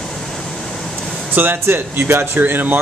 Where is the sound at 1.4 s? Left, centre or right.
Right.